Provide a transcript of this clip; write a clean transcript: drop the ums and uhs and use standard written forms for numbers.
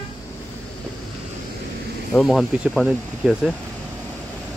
Aro moikhan piche phane dikhi ase.